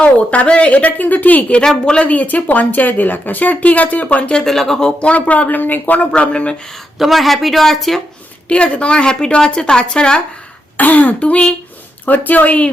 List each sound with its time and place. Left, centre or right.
0.0 s a woman's voice: left
1.6 s speech: centre
2.0 s speech: left
4.4 s speech: centre
4.9 s speech: left
6.1 s a woman's voice: left
7.0 s speech: centre
8.4 s a woman's voice: left
10.8 s a woman's voice: left
12.0 s speech: left